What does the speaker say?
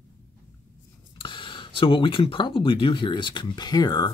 So what we can probably do here is compare.